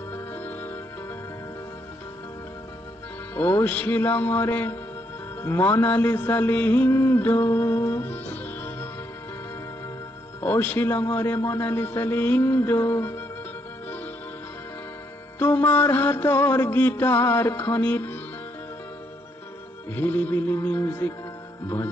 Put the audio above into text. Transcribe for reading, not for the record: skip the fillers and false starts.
অ শ্বিলঙৰে মনালিছা লিংডো, অ শ্বিলঙৰে মনালিছা লিংডো, তোমাৰ হাতৰ গীটাৰখনিত hillbilly music.